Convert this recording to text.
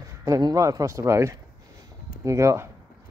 And then right across the road, you got